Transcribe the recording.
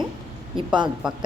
இப்போ அது பக்கத்தில்.